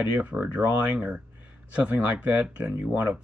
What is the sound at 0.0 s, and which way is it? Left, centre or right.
Speech, right.